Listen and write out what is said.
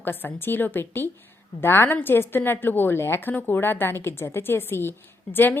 ఒక సంచిలో పెట్టి దానం చేస్తున్నట్లు ఓ లేఖను కూడా దానికి జతచేసి.